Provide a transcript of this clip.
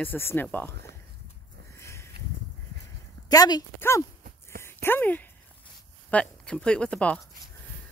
Is a snowball. Gabby, come. Come here. But complete with the ball.